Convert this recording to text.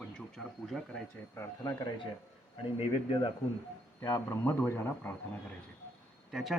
पंचोपचार पूजा करायची आहे, प्रार्थना करायची आहे आणि नैवेद्य दाखवून त्या ब्रह्मध्वजाला प्रार्थना करायची आहे. त्याच्या.